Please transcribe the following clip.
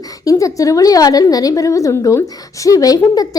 இந்த திருவிளையாடல் நடைபெறுவதுண்டு. ஸ்ரீ வைகுண்டத்தை